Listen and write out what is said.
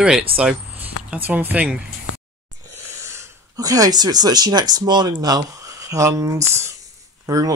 it, so that's one thing. Okay, so it's literally next morning now, and the room.